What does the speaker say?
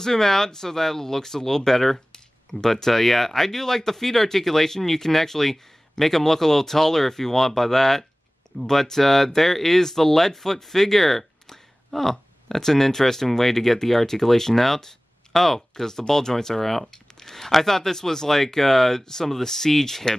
Zoom out so that looks a little better. But yeah, I do like the feet articulation. You can actually make them look a little taller if you want by that. But there is the Leadfoot figure. Oh, that's an interesting way to get the articulation out. Oh, because the ball joints are out. I thought this was like some of the Siege